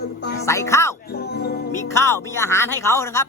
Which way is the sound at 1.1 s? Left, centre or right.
Left.